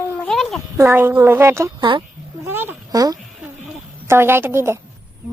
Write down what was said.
না, ওই গাড়িটা, হ্যাঁ। তো ওই গাড়িটা দিয়ে দে।